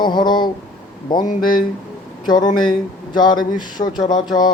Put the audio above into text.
হর বন্দে চরণে যার বিশ্ব চরাচর।